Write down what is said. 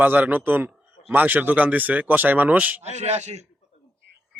বাজারে নতুন মাংসের দোকান দিছে কসাই মানুষ।